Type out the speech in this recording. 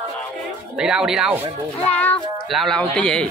Đi đâu, đi đâu? Lao. Lao lao cái gì?